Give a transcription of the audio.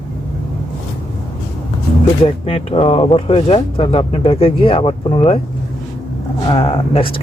যদি 1 minute over হয়ে যায়, তাহলে আপনি ব্যাকে গিয়ে আবার পুনরায় নেক্সট।